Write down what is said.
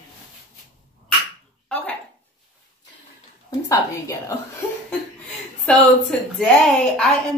Okay. Let me stop being ghetto. So today I am